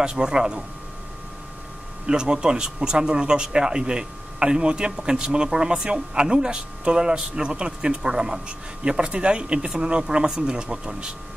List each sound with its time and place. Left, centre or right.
0.0 s speech: centre
2.0 s speech: centre